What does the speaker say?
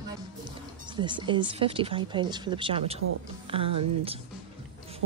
So this is £55 for the pyjama top and